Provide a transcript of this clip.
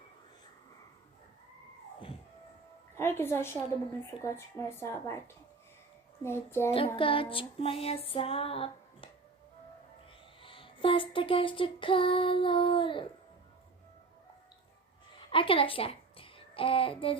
Herkes aşağıda bugün sokağa çıkma yasağı varken. Neden Sokağa çıkma yasağı. Fasta geçti color. Arkadaşlar. Ne